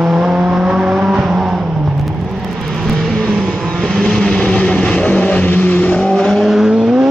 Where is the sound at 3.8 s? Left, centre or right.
Centre.